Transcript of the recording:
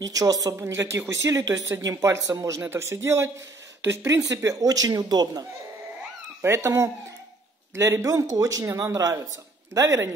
Ничего особо, никаких усилий, то есть одним пальцем можно это все делать. То есть, в принципе, очень удобно. Поэтому для ребенка очень она нравится. Да, Вероника?